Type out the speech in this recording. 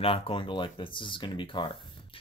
Not going to like this. This is going to be car.